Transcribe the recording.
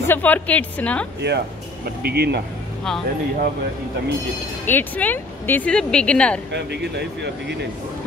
It's for kids, na? Yeah, but beginner. Then you have intermediate. It's mean this is a beginner. Beginner, if you are beginning.